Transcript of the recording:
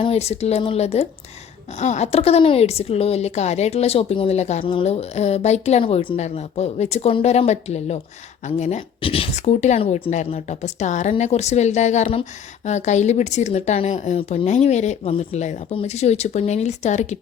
മേടിച്ചിട്ടുള്ളതെന്നുള്ളത്. അത്രയൊക്കെ തന്നെ മേടിച്ചിട്ടുള്ളൂ. വലിയ കാര്യമായിട്ടുള്ള ഷോപ്പിംഗ് ഒന്നുമില്ല. കാരണം നമ്മൾ ബൈക്കിലാണ് പോയിട്ടുണ്ടായിരുന്നത്. അപ്പോൾ വെച്ച് കൊണ്ടുവരാൻ പറ്റില്ലല്ലോ. അങ്ങനെ സ്കൂട്ടിലാണ് പോയിട്ടുണ്ടായിരുന്നത് കേട്ടോ. അപ്പോൾ സ്റ്റാർ തന്നെ കുറച്ച് വലുതായ കാരണം കയ്യിൽ പിടിച്ചിരുന്നിട്ടാണ് പൊന്നാനി വരെ വന്നിട്ടുള്ളത്. അപ്പോൾ ഉമ്മച്ചി ചോദിച്ചു, പൊന്നാനിയിൽ സ്റ്റാർ.